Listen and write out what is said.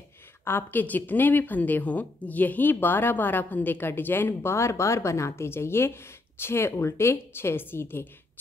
आपके जितने भी फंदे हों यही 12-12 फंदे का डिजाइन बार बार बनाते जाइए। 6 उल्टे 6 सीधे।